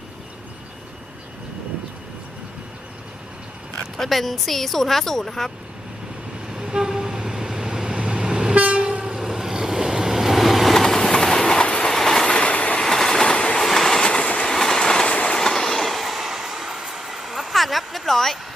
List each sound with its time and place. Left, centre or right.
3.9 s speech: centre
6.5 s vehicle: centre
8.5 s train: right
9.2 s vehicle: centre
10.8 s train: centre
11.6 s train: left
11.9 s train: centre
12.2 s train: left
12.8 s train: centre
13.2 s train: left
13.6 s train: centre
14.0 s train: left
14.4 s train: centre; by 15.4 s left
15.4 s train: centre